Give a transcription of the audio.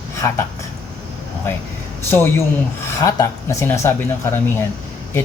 Hatak. Okay. So, yung hatak na sinasabi ng karamihan,